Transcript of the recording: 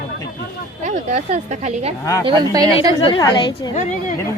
काय होतं, असं असतं खाली काय? हे पण पहिल्यांदाच घालायचे.